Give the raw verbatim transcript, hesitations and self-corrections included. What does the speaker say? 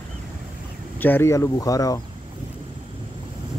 Cherry आलू बुखारा।